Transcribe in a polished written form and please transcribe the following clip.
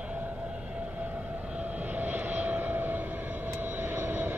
(no speech)